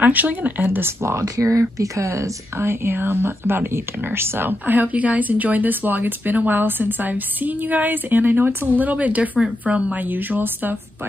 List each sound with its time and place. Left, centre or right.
0.0 s speech: right
0.7 s speech: right
1.3 s speech: right
2.6 s speech: right
8.8 s speech: right
10.0 s speech: right